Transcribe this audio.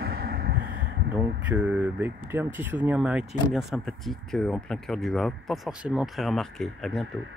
Donc, écoutez, un petit souvenir maritime bien sympathique en plein cœur du Havre, pas forcément très remarqué. À bientôt.